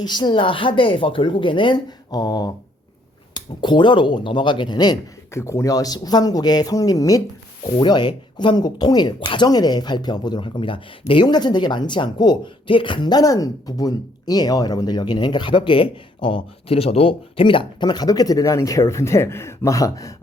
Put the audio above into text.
신라 하대에서 결국에는 고려로 넘어가게 되는 그 고려 후삼국의 성립 및 고려의 후삼국 통일 과정에 대해 살펴보도록 할 겁니다. 내용 자체는 되게 많지 않고 되게 간단한 부분이에요. 여러분들 여기는. 그러니까 가볍게 들으셔도 됩니다. 다만 가볍게 들으라는 게 여러분들 막